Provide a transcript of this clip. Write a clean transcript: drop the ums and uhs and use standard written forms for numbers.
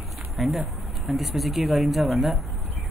होइन त। अनि त्यसपछि के गरिन्छ भन्दा।